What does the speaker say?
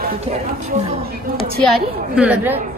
अच्छी आ रही है, मुझे लग रहा है।